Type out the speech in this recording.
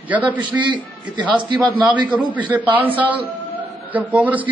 ज्यादा पिछली इतिहास की बात ना भी करूं, पिछले 5 साल जब कांग्रेस की।